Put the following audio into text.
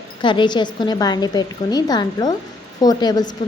Curry చేసుకునే బాండి పెట్టుకుని దాంట్లో 4 టేబుల్ స్పూన్.